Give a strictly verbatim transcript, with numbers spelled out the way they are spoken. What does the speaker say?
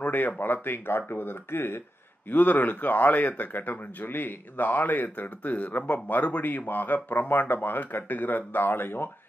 தன்னுடைய பலத்தையும் காட்டுவதற்கு யூதர்களுக்கு ஆலயத்தை கட்டணும்னு சொல்லி இந்த ஆலயத்தை எடுத்து ரொம்ப மறுபடியுமாக பிரம்மாண்டமாக கட்டுகிற இந்த ஆலயம்.